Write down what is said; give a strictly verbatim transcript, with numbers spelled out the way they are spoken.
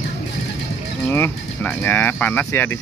Hmm, enaknya panas ya di.